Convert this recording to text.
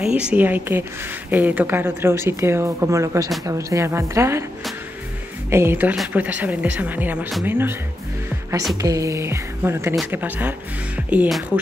Ahí si hay que tocar otro sitio como lo que os acabo de enseñar va a entrar. Todas las puertas se abren de esa manera más o menos. Así que, bueno, tenéis que pasar y justo.